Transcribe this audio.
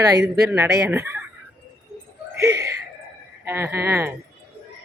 இதுக்கு பேர் நடையா? ஆஹா.